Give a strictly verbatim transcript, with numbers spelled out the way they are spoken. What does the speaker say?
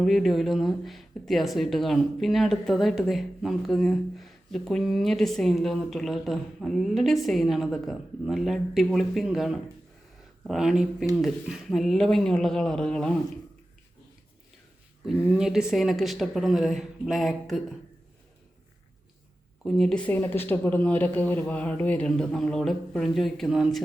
വീഡിയോയിലൊന്ന് വ്യത്യാസമായിട്ട് കാണും. പിന്നെ അടുത്തതായിട്ട് ദേ നമുക്ക് ഒരു കുഞ്ഞ് ഡിസൈനിൽ വന്നിട്ടുള്ള കേട്ടോ. നല്ല ഡിസൈനാണ് ഇതൊക്കെ. നല്ല അടിപൊളി പിങ്കാണ്, റാണി പിങ്ക്. നല്ല ഭംഗിയുള്ള കളറുകളാണ്. കുഞ്ഞ് ഡിസൈനൊക്കെ ഇഷ്ടപ്പെടുന്നവരെ, ബ്ലാക്ക് കുഞ്ഞ് ഡിസൈനൊക്കെ ഇഷ്ടപ്പെടുന്നവരൊക്കെ ഒരുപാട് പേരുണ്ട്. നമ്മളോട് എപ്പോഴും ചോദിക്കുന്നതാണ്.